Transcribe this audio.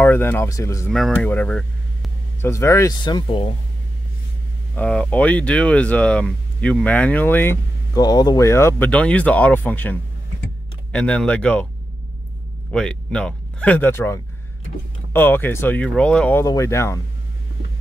Then obviously it loses memory, whatever. So it's very simple. All you do is you manually go all the way up, but don't use the auto function, and then let go. Wait, no, that's wrong. Oh, okay, so you roll it all the way down.